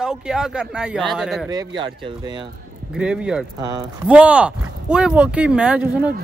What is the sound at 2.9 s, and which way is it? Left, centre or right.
Speech, centre.